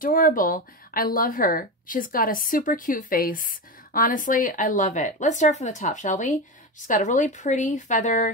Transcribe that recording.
Adorable. I love her. She's got a super cute face. Honestly, I love it. Let's start from the top, shall we? She's got a really pretty feather.